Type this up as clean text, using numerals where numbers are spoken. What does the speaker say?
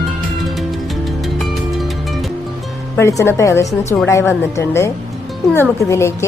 വെളിച്ചെണ്ണ ഏകദേശം ചൂടായി വന്നിട്ടുണ്ട്. ഇനി നമുക്കിതിലേക്ക്